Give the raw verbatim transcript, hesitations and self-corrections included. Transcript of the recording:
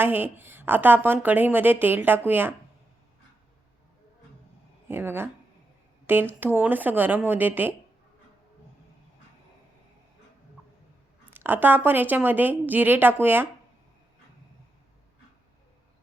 आहे. आता आपण कढईमध्ये तेल टाकूया. हे बघा, तेल थोडंसं गरम होऊ देते. आता आपण याच्यामध्ये जिरे टाकूया.